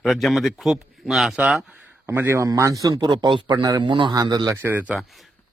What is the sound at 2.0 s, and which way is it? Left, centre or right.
Speech, right.